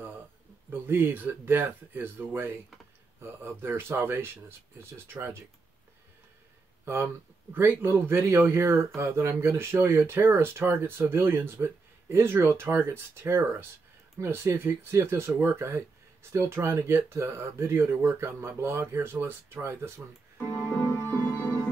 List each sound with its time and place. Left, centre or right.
0.7 s speech: right
6.8 s a sound: right
7.5 s speech: right
20.5 s music: left